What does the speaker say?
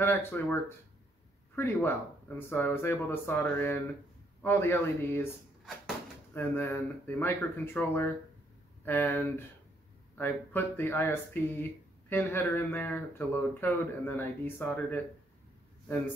That actually worked pretty well. And so I was able to solder in all the LEDs and then the microcontroller, and I put the ISP pin header in there to load code, and then I desoldered it. And